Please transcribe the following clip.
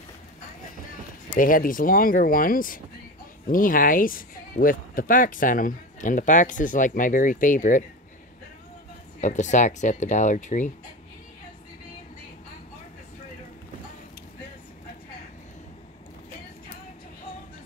They had these longer ones, knee-highs, with the fox on them. And the fox is like my very favorite of the socks at the Dollar Tree.